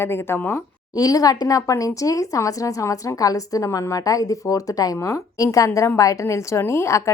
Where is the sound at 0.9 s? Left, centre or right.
Left.